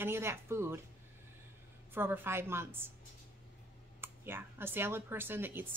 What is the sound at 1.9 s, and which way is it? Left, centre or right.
Speech, centre.